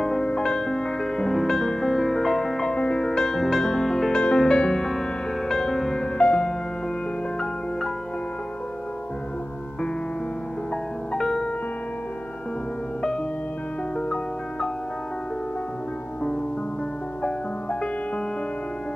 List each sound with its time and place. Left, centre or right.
0.0 s music: centre
10.7 s music: centre
13.9 s music: centre